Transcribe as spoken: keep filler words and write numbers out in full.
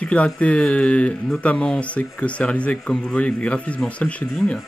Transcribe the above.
Particularité notamment, c'est que c'est réalisé, comme vous le voyez, avec des graphismes en cel shading.